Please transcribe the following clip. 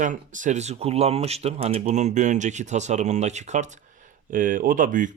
Serisi kullanmıştım. Hani bunun bir önceki tasarımındaki kart. O da büyük.